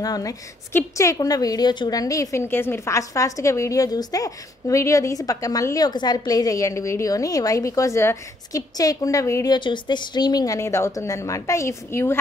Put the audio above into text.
ఉన్నాయి. స్కిప్ చేయకుండా వీడియో చూడండి. If in case మీరు ఫాస్ట్గా వీడియో చూస్తే వీడియో తీసి పక్క మళ్ళీ ఒకసారి ప్లే చేయండి వీడియోని. Why? Because skip చేయకుండా వీడియో చూస్తే స్ట్రీమింగ్ అనేది అవుతుందన్నమాట. If you